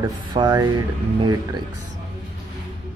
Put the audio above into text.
Modified matrix.